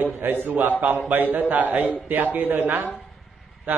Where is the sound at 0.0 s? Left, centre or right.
Right.